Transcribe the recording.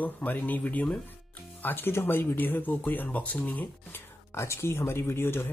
हमारी नई वीडियो में। आज की जो हमारी वीडियो है वो कोई अनबॉक्सिंग नहीं है। आज की हमारी वीडियो जो है।